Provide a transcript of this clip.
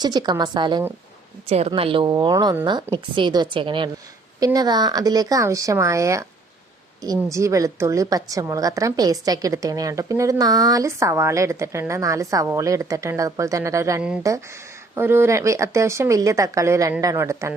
Chicken മസാലയും ചേർത്ത് നല്ലോണം ഒന്ന് മിക്സ് ചെയ്ത് വെച്ചേക്കണേ. പിന്നെ അതിലേക്ക് ആവശ്യമായ ഇഞ്ചി, വെളുത്തുള്ളി, പച്ചമുളക് അത്രയും പേസ്റ്റാക്കി എടുത്തേനെയാണ്. പിന്നെ ഒരു 4 സവാള എടുത്തിട്ടുണ്ട്, 4 സവാള എടുത്തിട്ടുണ്ട്. അതുപോലെ തന്നെ ഒരു അത്യാവശ്യം വലിയ തക്കാളി ഒരു 2 എണ്ണം എടുത്തിട്ടുണ്ട്.